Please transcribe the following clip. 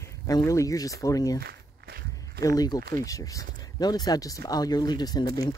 And really, you're just voting in illegal creatures. Notice how just all your leaders end up being